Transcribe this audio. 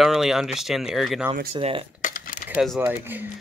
Don't really understand the ergonomics of that, because like,